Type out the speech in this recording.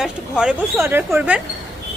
Just ঘরে বসে order করবেন।